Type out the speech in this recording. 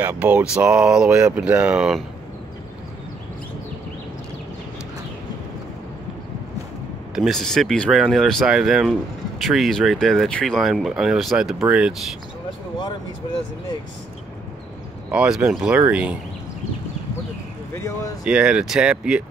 Got boats all the way up and down. The Mississippi's right on the other side of them trees right there, that tree line on the other side of the bridge. Oh, that's where the water meets, but it doesn't mix. Oh, it's been blurry. What the video was? Yeah, I had to tap. Yeah.